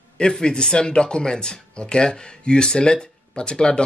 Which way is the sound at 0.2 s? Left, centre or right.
Centre.